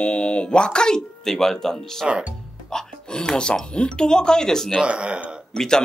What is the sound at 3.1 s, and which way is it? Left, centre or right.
Speech, left.